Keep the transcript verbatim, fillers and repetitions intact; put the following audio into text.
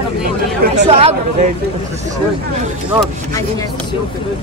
Sua água.